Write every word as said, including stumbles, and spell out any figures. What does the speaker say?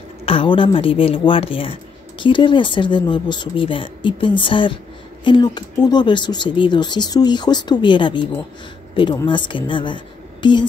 Ahora Maribel Guardia quiere rehacer de nuevo su vida y pensar en lo que pudo haber sucedido si su hijo estuviera vivo, pero más que nada piensa.